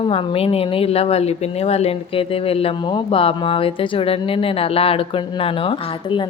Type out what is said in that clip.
Mummy నేను ఇలా వల్లి పిన్ని వాళ్ళ ఇంటికి అయితే వెళ్ళాము. బామ్మ అయితే చూడండి నేను ఎలా ఆడుకుంటున్నాను. ఆటలు.